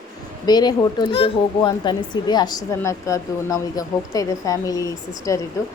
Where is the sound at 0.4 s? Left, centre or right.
Centre.